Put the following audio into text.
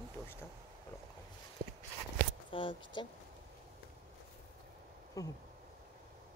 どうした？あら。さきちゃん。